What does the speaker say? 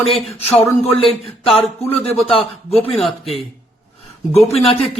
স্মরণ করলেন তার কুলদেবতা গোপীনাথকে। গোপীনাথে।